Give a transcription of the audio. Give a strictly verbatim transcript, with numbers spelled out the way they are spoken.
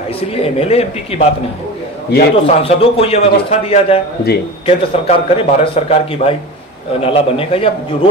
इसलिए M L A M P की बात नहीं है, या तो सांसदों को ये व्यवस्था दिया जाए, जी, केंद्र सरकार करे, भारत सरकार की भाई नाला बनेगा, या जो रोड।